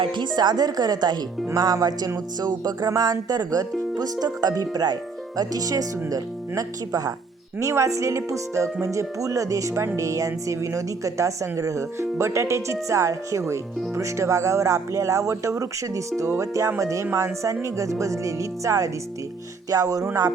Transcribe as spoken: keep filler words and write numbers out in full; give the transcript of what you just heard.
साठी सादर करत आहे महावाचन उत्सव उपक्रमाअंतर्गत पुस्तक अभिप्राय. अतिशय सुंदर, नक्की पहा. मी वाचलेले पुस्तक म्हणजे पु ल देशपांडे यांचे विनोदी कथा संग्रह बटाट्याची चाळ हे होय. पृष्ठभागावर आपल्याला वटवृक्ष दिसतो व त्यामध्ये माणसांनी गजबजलेली चाळ दिसते. त्यावरून.